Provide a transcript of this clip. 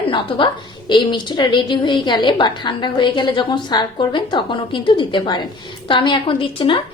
নতুবা এই মিষ্টিটা রেডি হয়ে গেলে বা ঠান্ডা হয়ে গেলে যখন সার্ভ করবেন তখনও কিন্তু দিতে পারেন। তো আমি এখন দিচ্ছি না।